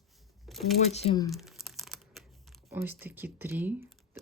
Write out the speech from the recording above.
Потім ось такі три.